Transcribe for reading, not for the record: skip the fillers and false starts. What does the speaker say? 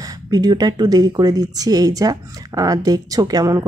ভিডিওটা একটু দেরি করে দিচ্ছি। এই যা দেখছো কেমন।